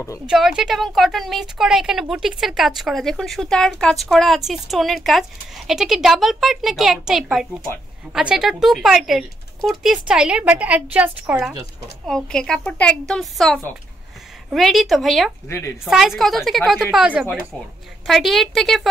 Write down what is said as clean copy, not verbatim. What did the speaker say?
Georgette এবং cotton mixed করা, এখানে বুটিক্সের কাজ করা। দেখুন সুতার কাজ করা আছে, স্টোনের কাজ। এটা কি ডাবল পার্ট নাকি একটাই পার্ট? আচ্ছা, এটা টু পার্টের কুর্তি স্টাইলের, বাট অ্যাডজাস্ট করা। ওকে, কাপড়টা একদম সফট। রেডি তো ভাইয়া? সাইজ কত থেকে কত পাওয়া যাবে? 38 থেকে।